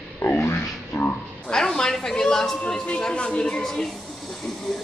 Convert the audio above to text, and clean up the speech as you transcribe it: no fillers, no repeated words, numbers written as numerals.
At least third. I don't mind if I get last place because I'm not good at this game.